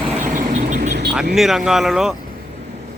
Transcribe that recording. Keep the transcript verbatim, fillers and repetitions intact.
అన్ని రంగాలలో.